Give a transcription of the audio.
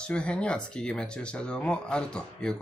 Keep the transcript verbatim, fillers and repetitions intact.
周辺には月決め駐車場もあるという。